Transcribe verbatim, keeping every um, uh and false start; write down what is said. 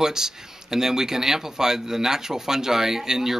And then we can amplify the natural fungi in your